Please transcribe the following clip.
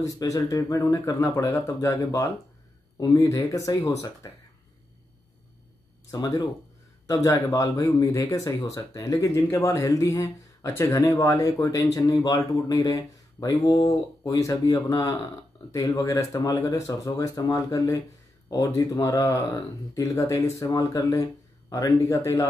Special treatment उन्हें करना पड़ेगा, तब जाके बाल उम्मीद है कि सही हो सकते हैं, समझ रहे हो, तब जाके बाल भाई उम्मीद है कि सही हो सकते हैं। लेकिन जिनके बाल हेल्दी हैं, अच्छे घने बाल है, कोई टेंशन नहीं, बाल टूट नहीं रहे, भाई वो कोई सा भी अपना तेल वगैरह इस्तेमाल करें, सरसों का इस्तेमाल कर लें, और जी तुम्हारा तिल का तेल इस्तेमाल कर लें, अरंडी का तेल।